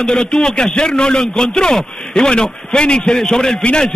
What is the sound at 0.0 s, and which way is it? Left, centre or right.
A man's voice, centre.